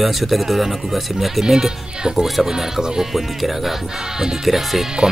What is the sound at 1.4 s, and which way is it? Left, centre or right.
Speech, centre.